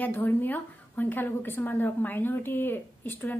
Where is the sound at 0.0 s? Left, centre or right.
Left.